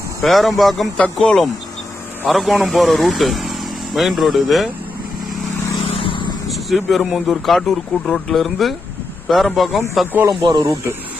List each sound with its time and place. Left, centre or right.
0.2 s speech: centre
0.9 s speech: centre
6.0 s vehicle: left
6.5 s speech: centre
10.2 s speech: right